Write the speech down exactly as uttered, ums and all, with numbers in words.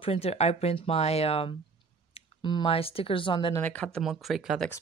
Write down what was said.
Printer. I print my um, my stickers on them and I cut them on Cricut.